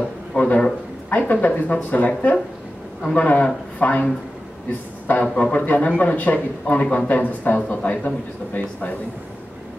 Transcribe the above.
For the item that is not selected, I'm going to find this style property, and I'm going to check it only contains the styles.item, which is the base styling.